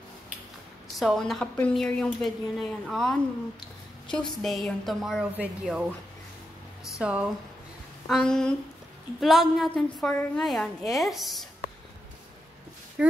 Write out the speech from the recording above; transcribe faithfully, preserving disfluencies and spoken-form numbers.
So, naka-premiere yung video na yan on Tuesday, yung tomorrow video. So, ang vlog natin for ngayon is